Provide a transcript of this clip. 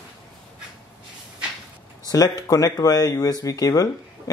Select connect via USB cable.